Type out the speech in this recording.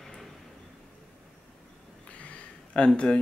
And